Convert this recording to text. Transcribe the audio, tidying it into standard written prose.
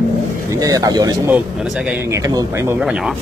Những cái tàu dừa này xuống mương rồi nó sẽ gây nghẹt cái mương, bởi mương rất là nhỏ.